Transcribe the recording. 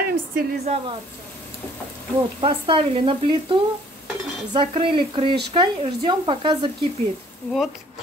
Стерилизоваться. Вот, поставили на плиту, закрыли крышкой, ждем, пока закипит. Вот.